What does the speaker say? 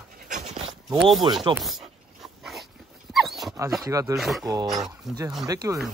노블 좀 아직 기가 덜 섰고 이제 한 몇 개월.